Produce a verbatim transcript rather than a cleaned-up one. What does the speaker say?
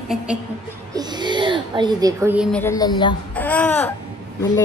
और ये देखो, ये मेरा लल्ला।